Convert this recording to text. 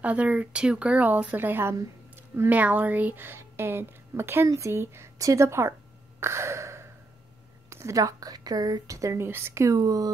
Other two girls that I have, Mallory and Mackenzie, to the park, to the doctor, to their new school.